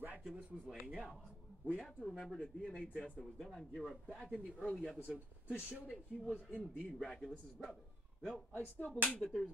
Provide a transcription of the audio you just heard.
Raculus was laying out. We have to remember the DNA test that was done on Gira back in the early episodes to show that he was indeed Raculus' brother. Though I still believe that there's